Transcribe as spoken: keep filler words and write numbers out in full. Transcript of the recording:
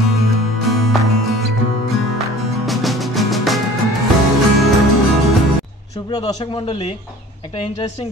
সুপ্রিয় দর্শক মণ্ডলী, একটা ইন্টারেস্টিং।